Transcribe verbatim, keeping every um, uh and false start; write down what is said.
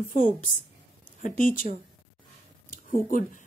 Forbes, her teacher, who could.